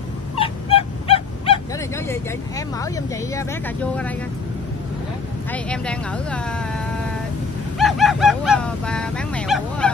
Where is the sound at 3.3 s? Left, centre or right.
Centre.